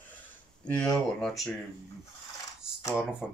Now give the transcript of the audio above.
I evo, znači, stvarno.